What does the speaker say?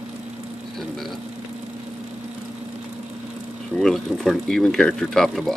And so we're looking for an even character top to bottom.